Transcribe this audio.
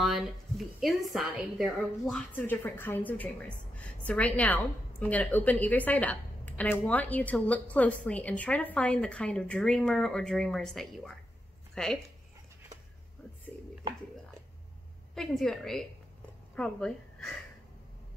On the inside, there are lots of different kinds of dreamers. So right now, I'm going to open either side up, and I want you to look closely and try to find the kind of dreamer or dreamers that you are, okay? Let's see if we can do that. I can see that, right? Probably.